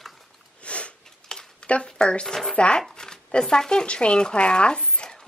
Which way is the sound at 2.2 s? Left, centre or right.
Centre.